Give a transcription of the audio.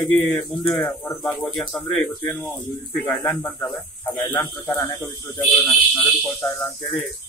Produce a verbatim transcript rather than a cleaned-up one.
ಮುಂದೆ ಹೊರದ ಭಾಗವಾಗಿ ಅಂತಂದ್ರೆ ಇವತ್ತೇನು U G C guideline ಬಂತವೆ, ಆ ಗೈಡ್ಲೈನ್ ಪ್ರಕಾರ ಅನೇಕ ವಿಶ್ವವಿದ್ಯಾಲಯಗಳು ನಡೆದುಕೊಳ್ತಾ ಇಲ್ಲ ಅಂತೇಳಿ.